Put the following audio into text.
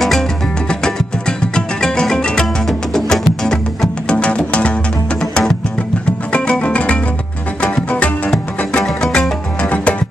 (no speech)